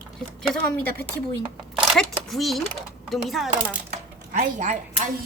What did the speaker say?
죄송합니다, 패티 부인. 패티 부인? 좀 이상하잖아. 아이 아이 아이.